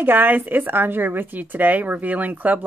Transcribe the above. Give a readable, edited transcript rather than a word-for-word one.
Hey guys, it's Andrea with you today, revealing Club